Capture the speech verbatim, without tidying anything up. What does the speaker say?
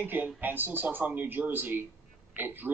Thinking, and since I'm from New Jersey, it really.